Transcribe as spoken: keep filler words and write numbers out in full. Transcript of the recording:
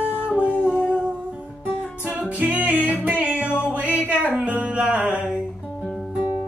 With you to keep me awake and alive.